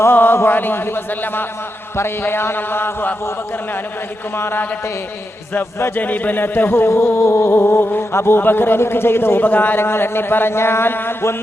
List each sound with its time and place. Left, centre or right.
0.1 s chant: left
0.3 s a man's voice: left
4.4 s speech: left
6.0 s a man's voice: left
9.4 s a man's voice: left